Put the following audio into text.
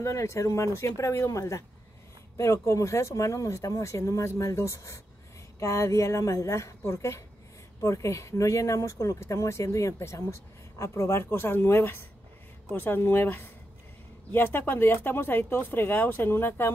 En el ser humano siempre ha habido maldad, pero como seres humanos nos estamos haciendo más maldosos. Cada día la maldad. ¿Por qué? Porque no llenamos con lo que estamos haciendo y empezamos a probar cosas nuevas, cosas nuevas. Y hasta cuando ya estamos ahí todos fregados en una cama.